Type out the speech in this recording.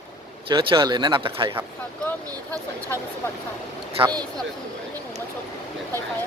เชิญเลยแนะนำจากใครครับ ค่ะก็มีท่านสมชายบุษบัติค่ะ ครับ ที่สนับสนุนให้หนูมาชกไทยไฟท์.